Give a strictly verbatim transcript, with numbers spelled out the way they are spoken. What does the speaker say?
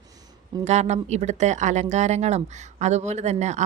കാരണം ഇവിടുത്തെ അലങ്കാരങ്ങളും അതുപോലെ തന്നെ.